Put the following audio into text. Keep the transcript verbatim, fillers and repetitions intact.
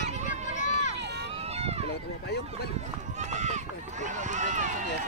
Kalau tak bawa payung, terbalik.